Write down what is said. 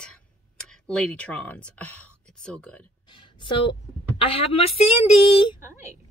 Ladytrons. Oh, it's so good. So I have my Sandy. Hi.